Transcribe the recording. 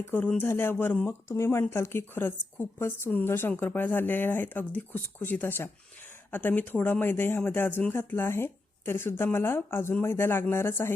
करून झाल्यावर मग तुम्ही म्हणताल की खरंच खूपच सुंदर शंकरपाळ्या झालेल्या आहेत, अगदी खुसखुशीत अशा. आता मी थोडा मैदा ह्यामध्ये अजून घातला आहे, तरीसुद्धा मला अजून मैदा लागणारच आहे.